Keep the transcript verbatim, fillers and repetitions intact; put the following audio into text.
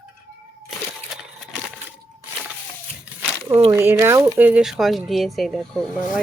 ও এরাও এই যে সস দিয়েছে, দেখো বাবা।